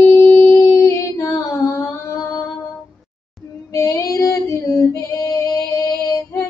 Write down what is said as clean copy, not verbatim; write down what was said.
मेरे दिल में है।